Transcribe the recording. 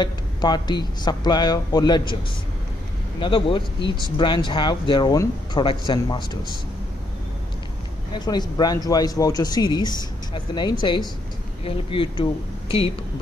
Party, supplier or ledgers. In other words, each branch have their own products and masters. Next one is Branchwise Voucher Series. As the name says, it will help you to keep